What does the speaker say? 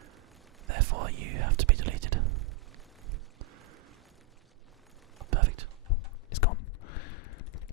Therefore, you have to be deleted. Perfect. It's gone.